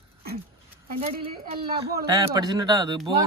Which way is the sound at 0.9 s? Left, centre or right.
Centre.